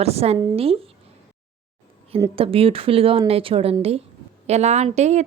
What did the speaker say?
Flowers అన్నీ ఎంత బ్యూటిఫుల్గా ఉన్నాయి చూడండి. ఎలా అంటే.